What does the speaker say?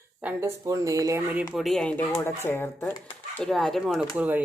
2 spoon നീലയമരി പൊടി അതിന്റെ കൂടെ ചേർത്ത് ഒരു അരമണിക്കൂർ.